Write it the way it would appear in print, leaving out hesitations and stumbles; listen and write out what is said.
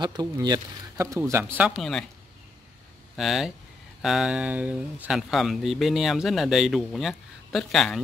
Hấp thụ nhiệt, hấp thụ giảm sóc như này. Đấy. Sản phẩm thì bên em rất là đầy đủ nhé. Tất cả.